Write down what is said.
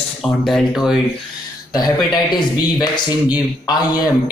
On deltoid. The hepatitis B vaccine give IM.